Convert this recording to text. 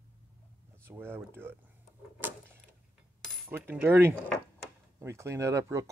That's the way I would do it. Quick and dirty. Let me clean that up real quick.